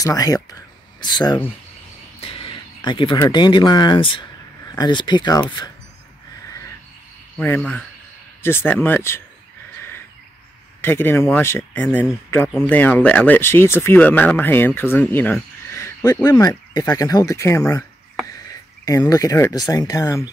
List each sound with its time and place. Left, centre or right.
0.0 s speech: centre
7.3 s speech: centre
10.8 s speech: centre
18.9 s speech: centre